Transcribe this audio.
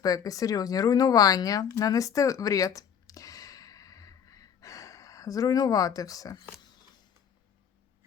Серйозні руйнування, нанести вред, зруйнувати все.